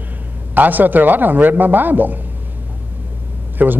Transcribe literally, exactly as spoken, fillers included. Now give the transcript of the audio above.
I sat there a lot of times and read my Bible. It was